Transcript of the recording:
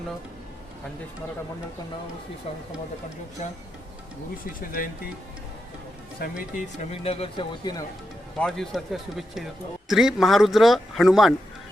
खानदेश मराठा मंडळकडनं व श्री स्वामी समर्थ कंस्ट्रक्शन गुरु शिष्य जयंती समिती श्रमिकनगरच्या वतीनं वाढदिवसाच्या शुभेच्छा देतो. श्री महारुद्र हनुमान.